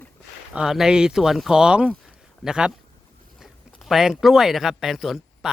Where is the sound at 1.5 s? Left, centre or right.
Right.